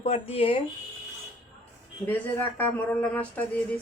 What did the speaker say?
উপর দিয়ে ভেজে রাখা মোরলা মাছটা দিয়ে দিচ্ছি।